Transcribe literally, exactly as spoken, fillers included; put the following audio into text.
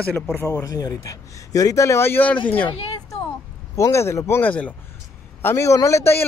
Póngaselo, por favor, señorita. Y ahorita le va a ayudar el señor. Esto. Póngaselo, póngaselo. Amigo, no le talle.